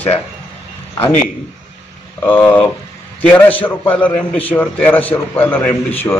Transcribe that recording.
आणि 1300 रुपयाला रेमडेसिवीर, 1300 रुपयाला रेमडेसिवीर.